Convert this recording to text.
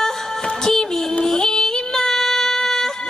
君に今。